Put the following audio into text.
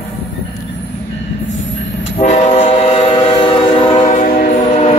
(no speech)